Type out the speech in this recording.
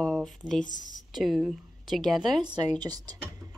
Of these two together. So you just